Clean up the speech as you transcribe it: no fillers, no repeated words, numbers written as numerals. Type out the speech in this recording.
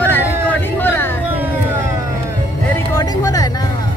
Recording हो रहा है, रिकॉर्डिंग हो रहा है ना।